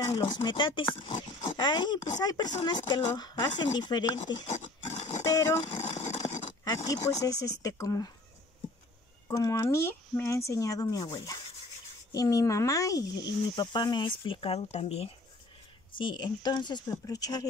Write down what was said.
Los metates. Pues hay personas que lo hacen diferente, pero aquí pues es como a mí me ha enseñado mi abuela y mi mamá y mi papá me ha explicado también. Sí, entonces voy a aprovechar.